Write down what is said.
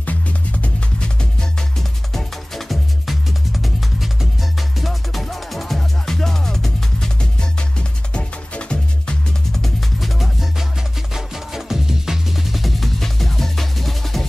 Time to fly high on that dove. With the Russian gonna keep your fire. Now when the get all right.